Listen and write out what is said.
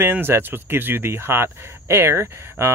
Fins, that's what gives you the hot air.